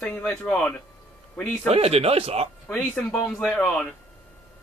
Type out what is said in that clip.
Thing later on. We need some. Oh yeah, I didn't notice that. We need some bombs later on.